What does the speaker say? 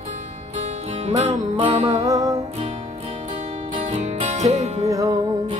Mountain Mama, take me home.